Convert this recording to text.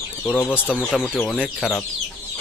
ওর অবস্থা মোটামুটি অনেক খারাপ।